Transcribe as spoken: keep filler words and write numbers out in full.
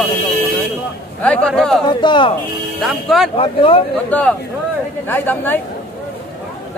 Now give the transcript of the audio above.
এই কত? কত? দাম কোন? কত? নাই, দাম নাই।